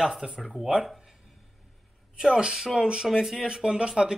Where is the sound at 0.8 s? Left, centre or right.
Centre.